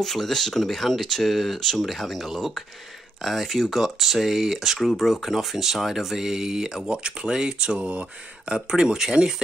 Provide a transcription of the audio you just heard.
Hopefully this is going to be handy to somebody having a look. If you've got, say, a screw broken off inside of a watch plate or pretty much anything.